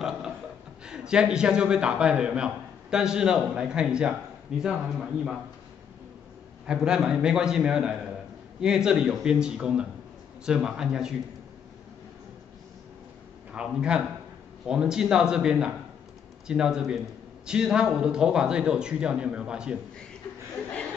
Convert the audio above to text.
现在一下就被打败了，有没有？但是呢，我们来看一下，你这样还满意吗？还不太满意，没关系，没关系，来来来，因为这里有编辑功能，所以我们按下去。好，你看，我们进到这边来，进到这边，其实我的头发这里都有去掉，你有没有发现？